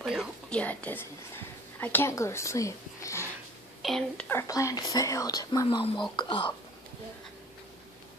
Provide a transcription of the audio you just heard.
But yeah, it doesn't. I can't go to sleep. And our plan failed. My mom woke up. Yeah.